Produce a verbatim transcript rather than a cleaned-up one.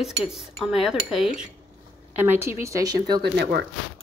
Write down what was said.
Biscuits on my other page and my T V station, Feel Good Network.